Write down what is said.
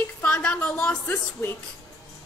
Fandango lost this week.